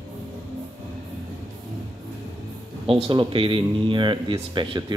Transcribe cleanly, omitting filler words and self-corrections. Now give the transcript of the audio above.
Also located near the specialty